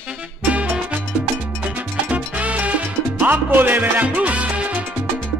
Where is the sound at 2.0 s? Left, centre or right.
Right.